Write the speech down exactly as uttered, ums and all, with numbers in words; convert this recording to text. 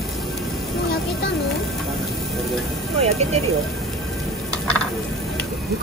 もう焼けたの？もう焼けてるよ。